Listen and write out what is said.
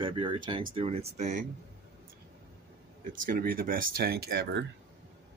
February tank's doing its thing. It's going to be the best tank ever.